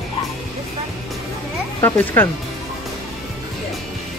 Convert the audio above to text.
Tap, scan.